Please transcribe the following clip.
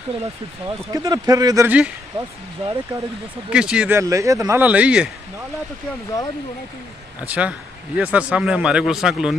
तो किधर फिर रहे इधर जी? बस नज़ारे कर रहे। किस चीज़ है? ये तो नाला लई है। नाला तो क्या, नज़ारा भी होना चाहिए। अच्छा, ये सर सामने हमारे गुलस्तान कॉलोनी।